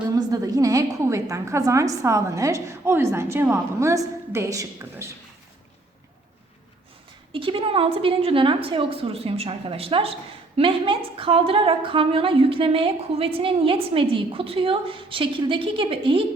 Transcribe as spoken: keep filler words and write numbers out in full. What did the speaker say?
Da da yine kuvvetten kazanç sağlanır. O yüzden cevabımız D şıkkıdır. iki bin on altı birinci dönem TEOG sorusuymuş arkadaşlar. Mehmet kaldırarak kamyona yüklemeye kuvvetinin yetmediği kutuyu şekildeki gibi eğik